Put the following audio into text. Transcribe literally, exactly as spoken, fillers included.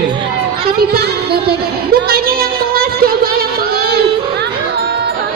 Katipa, nggak pegang. Mukanya yang melas, coba yang melas.